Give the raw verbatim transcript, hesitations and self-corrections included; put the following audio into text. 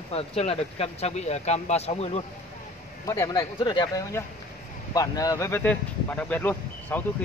Và trên là được trang bị cam ba sáu mươi luôn. Mắt đèn bên này cũng rất là đẹp đây nhá. Bản vê vê tê, bản đặc biệt luôn, sáu túi khí.